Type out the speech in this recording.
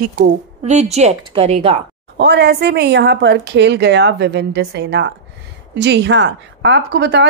को रिजेक्ट करेगा। और ऐसे में यहाँ पर खेल गया विविन डसेना। जी हाँ, आपको बता